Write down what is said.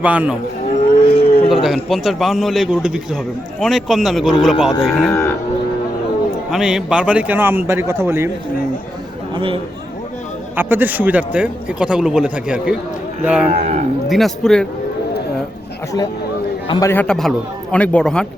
52। বন্ধুরা দেখেন, 50-52 হলে এই গরুটি বিক্রি হবে। অনেক কম দামে গরুগুলো পাওয়া যায় এখানে। আমি বারবারই কেন আমবাড়ির কথা বলি, আমি আপনাদের সুবিধার্থে এই কথাগুলো বলে থাকি আর কি। যারা দিনাজপুরের আসলে আমবাড়ি হাটটা ভালো, অনেক বড় হাট।